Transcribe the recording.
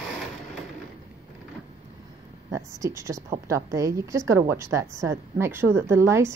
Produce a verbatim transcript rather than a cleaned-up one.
That stitch just popped up there. You've just got to watch that. So make sure that the lace